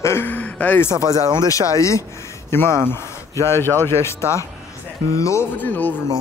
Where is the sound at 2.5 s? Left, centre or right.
Left.